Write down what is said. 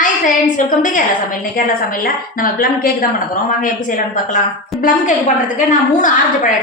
Hi friends, welcome to Kerala சமையல். இன்னைக்கு கேரளா சமையலில் நம்ம ப்ளம் கேக் தான் பண்ண போகிறோம். வாங்க எப்படி செய்யலாம்னு பார்க்கலாம். ப்ளம் கேக் பண்ணுறதுக்கு நான் 3 ஆரஞ்சு பழம்.